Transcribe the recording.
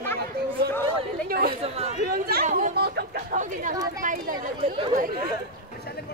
Hương tay rồi.